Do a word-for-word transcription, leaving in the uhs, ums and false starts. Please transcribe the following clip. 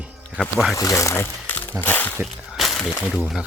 นะครับว่าจะใหญ่ไหมนะครับจะ เด็ดให้ดูนะ